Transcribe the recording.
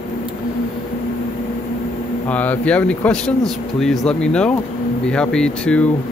If you have any questions, please let me know. I'd be happy to